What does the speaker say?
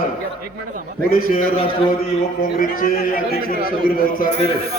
पुणे शहर राष्ट्रवादी युवक काँग्रेसचे अध्यक्ष समीर भाऊ चांदेरे.